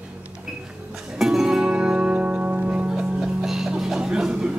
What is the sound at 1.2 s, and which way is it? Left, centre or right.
Music, centre.